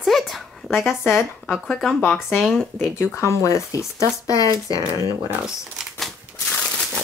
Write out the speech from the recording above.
That's it. Like I said, a quick unboxing. They do come with these dust bags and what else?